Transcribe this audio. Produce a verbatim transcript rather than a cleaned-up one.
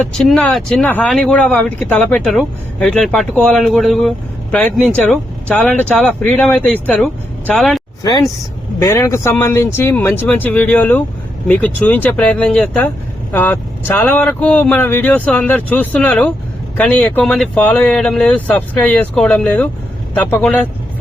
చిన్న చిన్న హాని కూడా వాటికి తలపెట్టరు. వీటిని పట్టుకోవాలని కూడా ప్రయత్నించరు. చాలా అంటే చాలా ఫ్రీడమ్ అయితే ఇస్తారు. చాలా ఫ్రెండ్స్, బేరన్ కు సంబంధించి మంచి మంచి వీడియోలు మీకు చూపించే ప్రయత్నం చేస్తా. ఆ, చాలా వరకు మన వీడియోస్ అందరు చూస్తున్నారు, కానీ ఎక్కువ మంది ఫాలో చేయడం లేదు, సబ్స్క్రైబ్ చేసుకోవడం లేదు. తప్పకుండా.